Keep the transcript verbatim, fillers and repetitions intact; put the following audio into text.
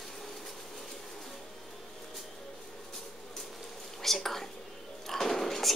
Where's it gone? Oh, I can see.